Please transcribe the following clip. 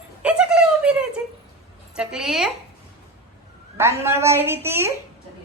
એ ચકલી ઊભી રહે છે. ચકલી બાન મળવા આવી હતી.